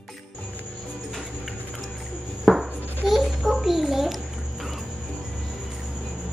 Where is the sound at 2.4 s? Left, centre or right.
Centre.